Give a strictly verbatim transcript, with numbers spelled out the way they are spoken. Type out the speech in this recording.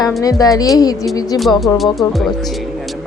সামনে দাঁড়িয়ে হিজিবিজি বকর বকর করছে।